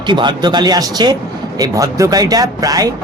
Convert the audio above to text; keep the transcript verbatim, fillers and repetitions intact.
একটি ভদ্রকালী আসছে। এই ভদ্রকালীটা প্রায়।